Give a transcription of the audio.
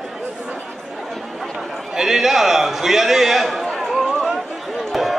Elle est là, là, il faut y aller, hein.